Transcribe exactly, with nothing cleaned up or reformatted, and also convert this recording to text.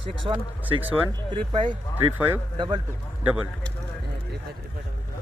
Six one six one three five three five double two. Double two.